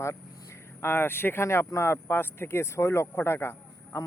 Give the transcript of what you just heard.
আর সেখানে আপনার 5 থেকে 6 লক্ষ টাকা।